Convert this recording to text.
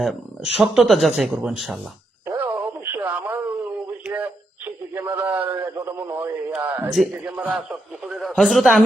সত্যতা যাচাই করবো ইনশাআল্লাহ। হ্যাঁ, অবশ্যই। আমার অফিসে CC camera record মনে হয়, সিসি ক্যামেরা সব কিছু। হযরত।